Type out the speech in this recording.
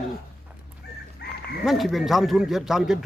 มันสิเป็น307 37